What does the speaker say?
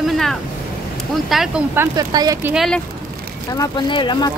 Un talco, un pamper talla XL. Vamos a poner, vamos a